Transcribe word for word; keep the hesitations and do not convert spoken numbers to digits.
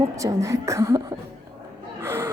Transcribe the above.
먹지 않을까?